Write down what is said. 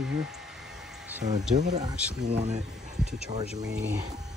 Here. So dealer actually wanted to charge me.